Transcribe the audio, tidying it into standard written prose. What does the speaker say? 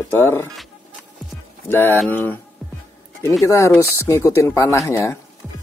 Putar. Dan ini kita harus ngikutin panahnya.